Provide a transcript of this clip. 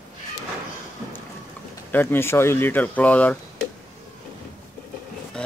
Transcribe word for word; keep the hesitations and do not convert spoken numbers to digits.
Let me show you little closer.